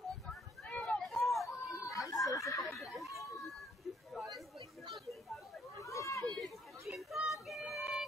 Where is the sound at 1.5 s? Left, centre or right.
Left.